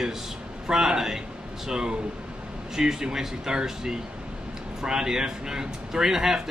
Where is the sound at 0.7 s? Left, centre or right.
Centre.